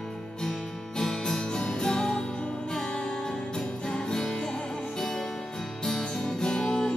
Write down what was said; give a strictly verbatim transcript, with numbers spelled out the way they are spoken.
強くなりたくて。強い。